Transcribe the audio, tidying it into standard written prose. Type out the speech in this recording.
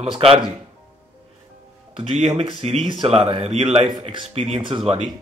नमस्कार जी। तो जो ये हम एक सीरीज चला रहे हैं real life experiences वाली,